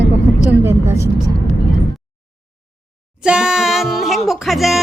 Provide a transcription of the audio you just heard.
이거 걱정된다 진짜. 짠! 행복하자.